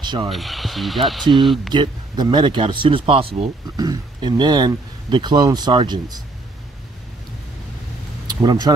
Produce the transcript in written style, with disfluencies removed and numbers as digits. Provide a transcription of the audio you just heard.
Shard. So you got to get the medic out as soon as possible, and then the clone sergeants. What I'm trying